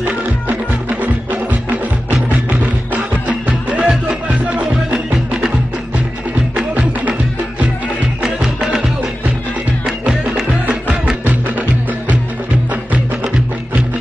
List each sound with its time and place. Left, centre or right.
0.0 s music: right
6.5 s music: right
8.2 s music: centre
10.7 s music: centre
11.2 s music: right